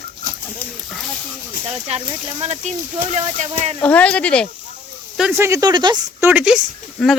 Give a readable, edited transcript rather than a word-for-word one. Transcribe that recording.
त्याला चार भेटल्या, मला तीन ठेवल्या होत्या भयानं. होय का तिथे? तू संगी तोडीतोस, तोडीतीस न.